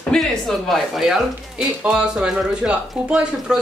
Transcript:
Mirisnog vajba, jel? I ova osoba je naručila kupaći.